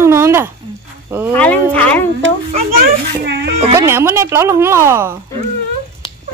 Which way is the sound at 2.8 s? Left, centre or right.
Right.